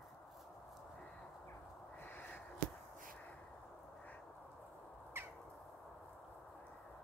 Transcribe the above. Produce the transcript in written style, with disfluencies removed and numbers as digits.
(no speech)